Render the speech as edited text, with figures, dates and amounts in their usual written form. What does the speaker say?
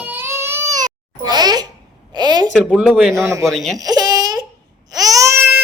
சரி, புள்ள போய் என்ன பண்ண போறீங்க?